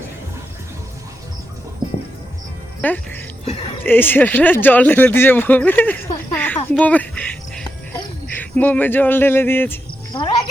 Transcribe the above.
এই ছেলেটা জল ঢেলে দিয়েছে বোমে, বোমে বোমে জল ঢেলে দিয়েছে।